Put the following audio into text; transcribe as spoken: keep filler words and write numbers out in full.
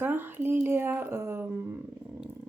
Лілія. Ем,